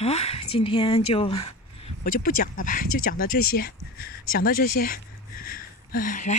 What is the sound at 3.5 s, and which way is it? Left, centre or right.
Speech, left.